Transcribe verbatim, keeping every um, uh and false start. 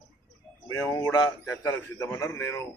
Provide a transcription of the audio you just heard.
మేము కూడా చర్చలకు సిద్ధమన్నారు. నేను.